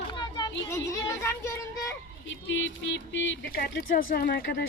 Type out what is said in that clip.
Necrin hocam göründü. Bip bip bip bip. Dikkatli çalışalım arkadaşlar.